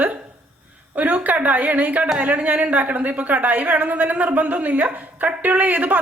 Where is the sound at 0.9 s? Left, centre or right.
Right.